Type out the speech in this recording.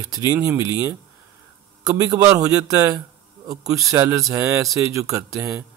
बेहतरीन ही मिली हैं। कभी कभार हो जाता है और कुछ सेलर्स हैं ऐसे जो करते हैं।